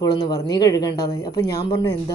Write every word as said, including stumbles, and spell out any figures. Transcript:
പറഞ്ഞു, നീ കഴുകണ്ടെന്ന്. അപ്പം ഞാൻ പറഞ്ഞു എന്താ.